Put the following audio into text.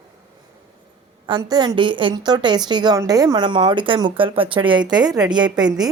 అంతే అండి, ఎంతో టేస్టీగా ఉండే మన మామిడికాయ ముక్కలు పచ్చడి అయితే రెడీ అయిపోయింది.